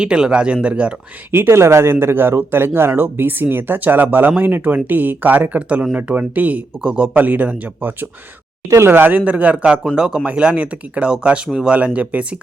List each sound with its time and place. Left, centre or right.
0.0 s speech: centre
1.3 s speech: right; by 12.4 s centre